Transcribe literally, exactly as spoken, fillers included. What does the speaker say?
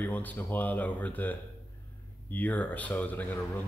Once in a while over the year or so that I'm going to run.